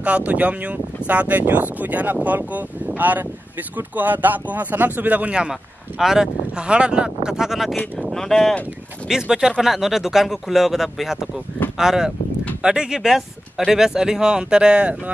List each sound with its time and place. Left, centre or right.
0.0 s speech: right
5.5 s speech: centre
6.5 s speech: right
8.1 s speech: centre
9.1 s speech: centre